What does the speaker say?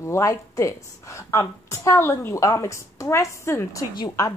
like this. I'm telling you, I'm expressing to you, I